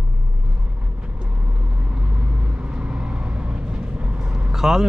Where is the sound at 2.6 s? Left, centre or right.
Right; by 4.9 s centre.